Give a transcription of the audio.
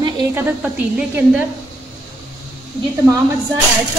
मैं एक अदद पतीले के अंदर ये तमाम अज्जा ऐड।